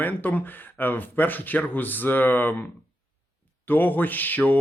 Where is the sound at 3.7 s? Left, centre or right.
Left.